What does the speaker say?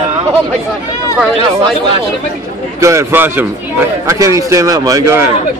Oh my God. Carly, Go ahead, flash him. I can't even stand up, Mike. Go ahead.